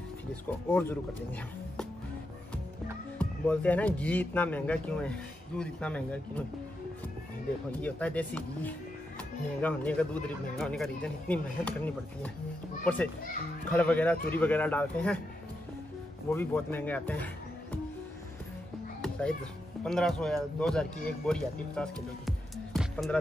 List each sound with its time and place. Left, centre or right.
0.5 s speech: centre
3.2 s speech: centre
7.8 s speech: centre
16.3 s speech: centre
18.9 s music: centre
19.8 s speech: centre